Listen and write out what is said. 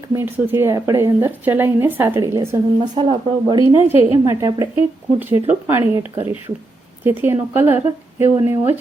Minute સુધી આપણે અંદર ચલાવીને સાતડી લેશું. મસાલો આપણો બળી ના જાય એ માટે આપણે એક ઘૂંટ જેટલું પાણી એડ કરીશું, જેથી એનો કલર એવો ને એવો જ.